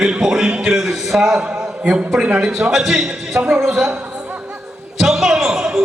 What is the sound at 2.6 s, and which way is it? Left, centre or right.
A man's voice, centre.